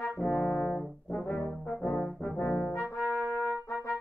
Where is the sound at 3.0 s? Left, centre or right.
Right.